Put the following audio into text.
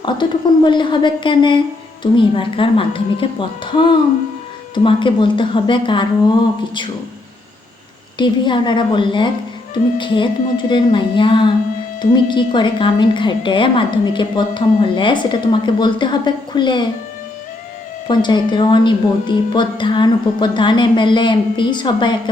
অতটুকুন বললে হবে কেন? তুমি এবারকার মাধ্যমিকে প্রথম, তোমাকে বলতে হবে কারো কিছু। টিভি আওলারা বললে, তুমি ক্ষেত মজুরের মাইয়া, তুমি কি করে কামিন খাইটে মাধ্যমিকে প্রথম হলে সেটা তোমাকে বলতে হবে খুলে। পঞ্চায়েতের অনি বৌদি, প্রধান, উপপ্রধান, এমএলএ, এমপি সবাই।